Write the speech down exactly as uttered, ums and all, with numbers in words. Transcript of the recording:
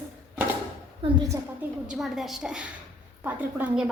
ಅಂದರೆ ಚಪಾತಿ ಗೊಜ್ಜು ಮಾಡಿದೆ ಅಷ್ಟೇ. ಪಾತ್ರೆ ಕೂಡ ಹಾಗೆ.